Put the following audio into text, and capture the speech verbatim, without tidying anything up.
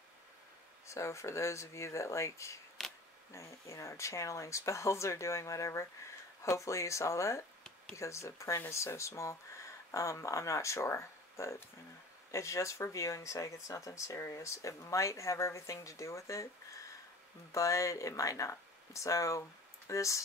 So for those of you that like, you know, channeling spells or doing whatever, hopefully you saw that, because the print is so small. Um, I'm not sure, but you know, it's just for viewing sake. It's nothing serious. It might have everything to do with it, but it might not. So this